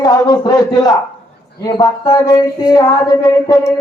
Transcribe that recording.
ಯಾವುದು ಶ್ರೇಷ್ಠ ಇಲ್ಲ. ಈ ಭತ್ತ ಬೆಳಿತಿ, ಹಾದಿ ಬೆಳಿತಿ.